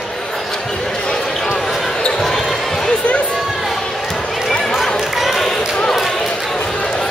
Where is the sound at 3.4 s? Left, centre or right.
Centre.